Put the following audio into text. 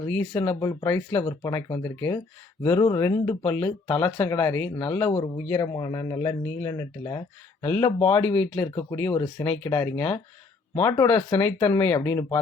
Reasonable ப்ரைஸில் விற்பனைக்கு வந்திருக்கு. வெறும் 2 பல்லு தலைச்சங்கடாரி, நல்ல ஒரு உயரமான நல்ல நீல நெட்டில் நல்ல பாடி வெயிட்டில் இருக்கக்கூடிய ஒரு சினை கிடாரிங்க. மாட்டோட சினைத்தன்மை அப்படின்னு.